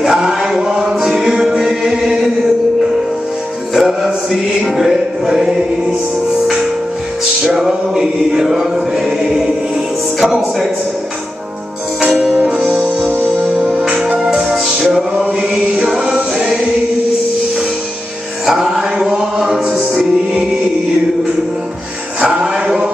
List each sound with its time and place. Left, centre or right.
0.0 s music: centre
3.7 s music: centre
7.4 s mantra: centre
12.4 s music: right; by 15.0 s centre
15.1 s chant: centre
18.4 s music: centre
22.4 s chant: centre